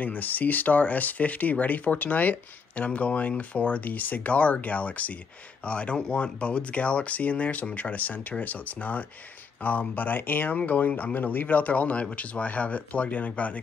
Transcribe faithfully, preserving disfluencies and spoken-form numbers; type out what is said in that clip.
The Seestar S fifty ready for tonight, and I'm going for the Cigar Galaxy. Uh, I don't want Bode's Galaxy in there, so I'm gonna try to center it so it's not. Um, but I am going, I'm gonna leave it out there all night, which is why I have it plugged in. I've got an